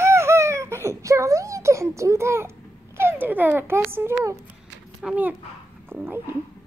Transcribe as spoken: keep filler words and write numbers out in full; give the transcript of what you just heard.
Charlie, you can't do that. You can't do that at passenger. I mean, plane.